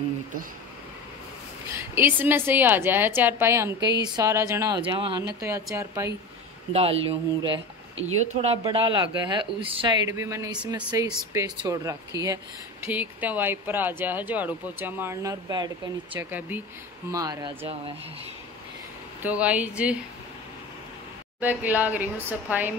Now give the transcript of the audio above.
तो इसमें सही आ जाए है चारपाई, हम कई सारा जना हो जावा हाँ ना, तो या चारपाई डाल लियो हूँ रे। यो थोड़ा बड़ा लागे है, उस साइड भी मैंने इसमें सही स्पेस छोड़ रखी है, ठीक ते वाइपर आ जाए है झाड़ू पोछा मारना और बेड के नीचे का भी मारा जावे है। तो गाइज सुबह की लाग रही हूँ सफाई।